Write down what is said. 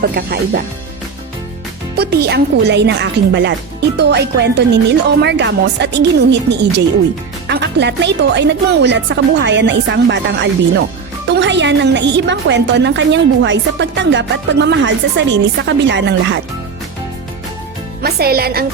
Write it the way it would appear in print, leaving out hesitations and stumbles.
Pagkakaiba. Puti ang kulay ng aking balat. Ito ay kwento ni Neil Omar Gamos at iginuhit ni EJ Uy. Ang aklat na ito ay nagmumulat sa kabuhayan ng isang batang albino. Tunghayan ng naiibang kwento ng kanyang buhay sa pagtanggap at pagmamahal sa sarili sa kabila ng lahat. Maselan ang